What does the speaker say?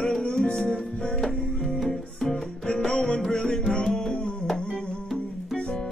Elusive place that no one really knows.